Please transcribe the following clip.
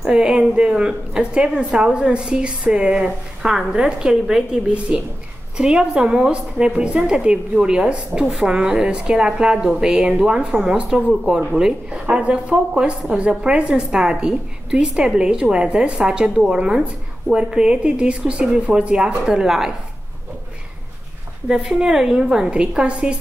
And 7600 calibrated BC. Three of the most representative burials, two from Schela Cladovei and one from Ostrovul Corbului, are the focus of the present study to establish whether such adornments were created exclusively for the afterlife. The funeral inventory consists